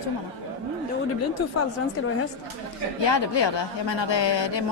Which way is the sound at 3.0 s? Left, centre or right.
Left.